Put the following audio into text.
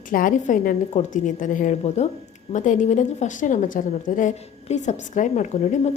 Clarify ನಾನು ಕೊಡ್ತೀನಿ ಅಂತಲೇ ಹೇಳ್ಬೋದು. ಮತ್ತು ನೀವೇನಾದರೂ ಫಸ್ಟೇ ನಮ್ಮ ಚಾನಲ್ ನೋಡ್ತಿದ್ರೆ ಪ್ಲೀಸ್ ಸಬ್ಸ್ಕ್ರೈಬ್ ಮಾಡ್ಕೊಂಡು ನೋಡಿ. ಮತ್ತು.